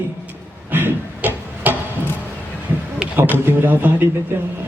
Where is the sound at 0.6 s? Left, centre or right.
Right.